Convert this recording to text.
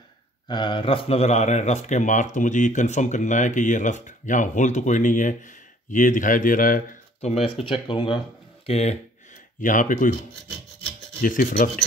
Rust नज़र आ रहे हैं, रस्ट के मार्क। तो मुझे ये कंफर्म करना है कि ये रस्ट, यहाँ होल तो कोई नहीं है, ये दिखाई दे रहा है। तो मैं इसको चेक करूँगा कि यहाँ पे कोई, ये सिर्फ रस्ट।